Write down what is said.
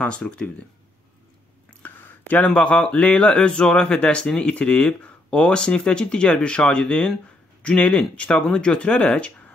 Konstruktivdir. Gəlin baxaq. Leyla öz coğrafiya dərsliyini itirib. O, sinifdəki digər bir şagirdin, Günelin kitabını götürərək